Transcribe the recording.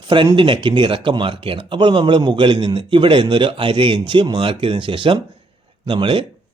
Front നെക്കിന്റെ ഇറക്കം mark ചെയ്യണം. അപ്പോൾ നമ്മൾ മുകളിൽ നിന്ന് ഇവിടെ നിന്നൊരു 1/2 ഇഞ്ച് മാർക്ക് ചെയ്തതിന് ശേഷം നമ്മൾ